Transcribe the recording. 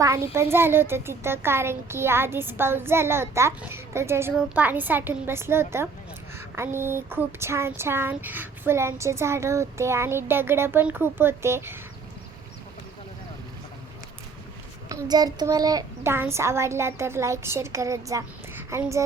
पाणी पण झालं होतं तिथं, कारण की आधीच पाऊस झाला होता, तर त्याच्यामुळे पाणी साठून बसलं होतं. आणि खूप छान छान फुलांचे झाडं होते आणि दगडं पण खूप होते. जर तुम्हाला डान्स आवडला तर लाईक, शेअर करत जा आणि जर.